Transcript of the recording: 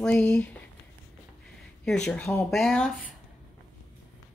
Here's your hall bath.